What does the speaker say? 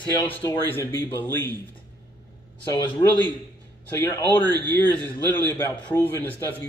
Tell stories and be believed. So it's really, so your older years is literally about proving the stuff you